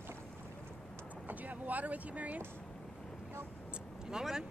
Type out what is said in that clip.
Did you have a water with you, Marion? Nope. You need one?